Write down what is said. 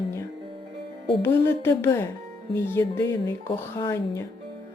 Убили тебе, мій єдиний кохання.